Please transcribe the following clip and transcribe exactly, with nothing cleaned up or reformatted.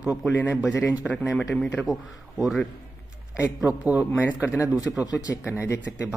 Probe को लेना है, बजर रेंज पर रखना है मीटर मीटर को, और एक प्रोब को माइनस कर देना, दूसरे प्रोब से चेक करना है। देख सकते हैं।